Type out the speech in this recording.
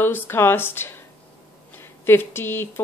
Those cost 54.